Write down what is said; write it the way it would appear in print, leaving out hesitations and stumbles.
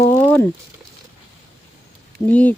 น นี่